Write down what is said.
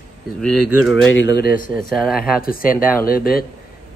It's really good already. Look at this. I have to sand down a little bit.